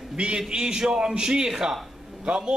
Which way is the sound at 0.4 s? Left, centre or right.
Right.